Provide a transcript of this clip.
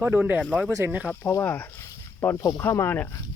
ก็โดนแดด100%นะครับ เพราะว่า ตอนผมเข้ามาเนี่ย